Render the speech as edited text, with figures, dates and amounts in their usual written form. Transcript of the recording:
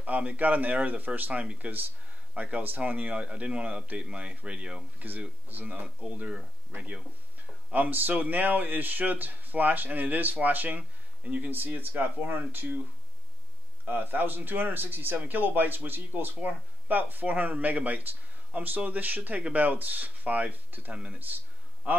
It got an error the first time because, like I was telling you, I didn't want to update my radio because it was an older radio. So now it should flash, and it is flashing, and you can see it's got 402,267 kilobytes, which equals about 400 megabytes. So this should take about 5 to 10 minutes.